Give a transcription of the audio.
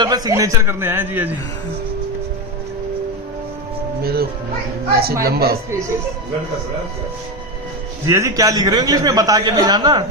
पे सिग्नेचर करने आए हैं जिया जी। मेरे मैसेज लंबा। जिया जी क्या लिख रहे हो इंग्लिश में, बता के भी जाना।